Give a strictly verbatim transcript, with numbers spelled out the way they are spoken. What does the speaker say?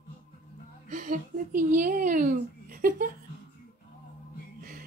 Look at you.